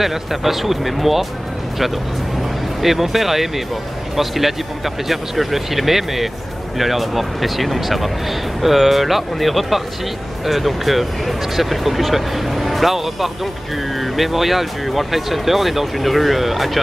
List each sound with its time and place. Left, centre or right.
0.0 s speech: centre
2.8 s speech: centre